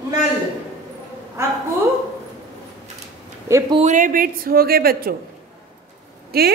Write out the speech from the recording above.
नल। आपको ये पूरे बिट्स हो गए बच्चों के।